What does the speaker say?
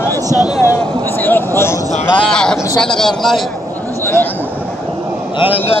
مش عليها يعني. لسه جايبها لك قريب. مش أنا غيرناها. مش غيرنا. أنا.